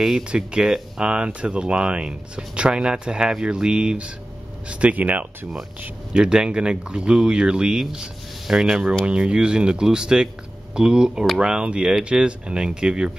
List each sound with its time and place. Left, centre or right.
0.3 s speech: right
4.6 s speech: right
4.9 s speech: right
6.1 s speech: right
9.0 s speech: right
12.0 s speech: right